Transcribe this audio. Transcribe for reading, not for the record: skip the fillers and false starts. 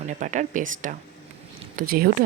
ধনে পাতার পেস্টটা। তো যেহেতু